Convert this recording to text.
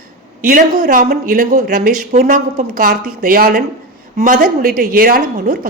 இளங்கோ ராமன், இளங்கோ ரமேஷ், பூர்ணாங்குப்பம் கார்த்தி, தயாளன், மதன் உள்ளிட்ட ஏராளமானோர்.